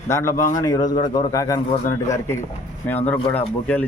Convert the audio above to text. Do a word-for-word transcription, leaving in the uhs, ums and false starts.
దాంట్లో భాగంగానే ఈరోజు కూడా గౌరవ కాకాని గోవర్ధన్ రెడ్డి గారికి మేమందరం కూడా బొకేలు.